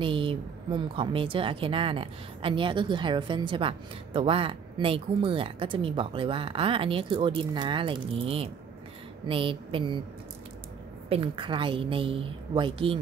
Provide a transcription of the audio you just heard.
ในมุมของ Major Arcana เนี่ย อันเนี้ยก็คือ Hierophant ใช่ปะแต่ว่าในคู่มือก็จะมีบอกเลยว่าอันนี้คือโอดินนะ อะไรอย่างงี้ ในเป็นใครในไวกิ้ง